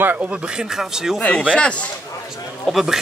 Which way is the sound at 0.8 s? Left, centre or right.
Centre.